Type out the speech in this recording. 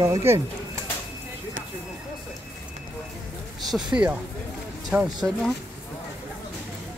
Again. Sofia Town Centre.